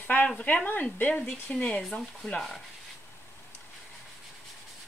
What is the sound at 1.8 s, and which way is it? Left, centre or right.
Speech, centre.